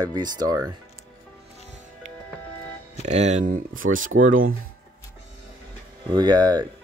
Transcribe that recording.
Ivysaur. And for Squirtle, we got